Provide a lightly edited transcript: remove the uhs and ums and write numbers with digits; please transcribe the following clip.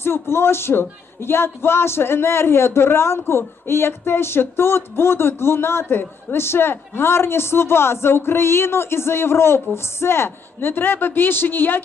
Цю площу, як ваша енергія до ранку і як те, що тут будуть лунати лише гарні слова за Україну і за Європу. Все, не треба більше ніяких.